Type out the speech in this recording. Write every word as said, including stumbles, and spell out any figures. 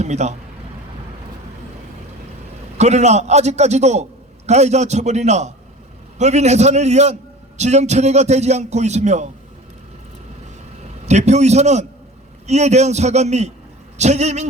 입니다. 그러나 아직까지도 가해자 처벌이나 법인 해산을 위한 지정 철회가 되지 않고 있으며 대표이사는 이에 대한 사과 및 책임.